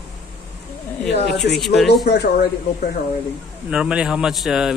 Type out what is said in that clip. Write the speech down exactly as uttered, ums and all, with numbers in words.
Yeah, just low, low pressure already. Low pressure already. Normally, how much uh,